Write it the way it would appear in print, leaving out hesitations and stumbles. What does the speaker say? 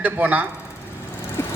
போனா.